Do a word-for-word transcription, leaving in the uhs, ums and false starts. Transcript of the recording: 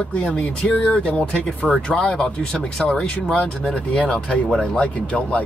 Quickly on the interior, then we'll take it for a drive. I'll do some acceleration runs, and then at the end I'll tell you what I like and don't like.